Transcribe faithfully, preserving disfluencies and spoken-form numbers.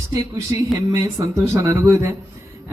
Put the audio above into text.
ಅಷ್ಟೇ ಖುಷಿ, ಹೆಮ್ಮೆ, ಸಂತೋಷ ನನಗೂ ಇದೆ.